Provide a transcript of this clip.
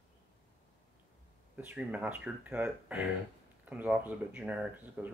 This remastered cut comes off as a bit generic because it goes